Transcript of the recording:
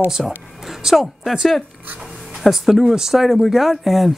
Also. So that's it. That's the newest item we got, and